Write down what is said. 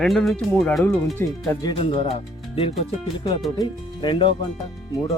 2 నుంచి 3 అడుగులు ఉంచి కట్ చేయడం ద్వారా దీనికి వచ్చే పిలకలతోటి రెండవ పంట, మూడో